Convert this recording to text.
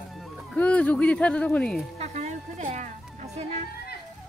गोजौ गिदिरथार दख'नि।